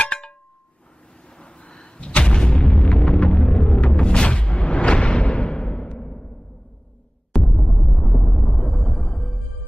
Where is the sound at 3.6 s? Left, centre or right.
Left.